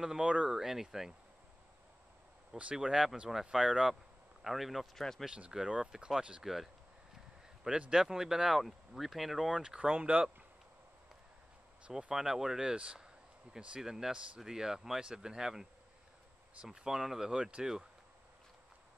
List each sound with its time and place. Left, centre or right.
0.0 s speech: centre
0.5 s speech: centre
2.5 s speech: centre
6.4 s speech: centre
7.9 s speech: centre
12.1 s speech: centre
16.6 s speech: centre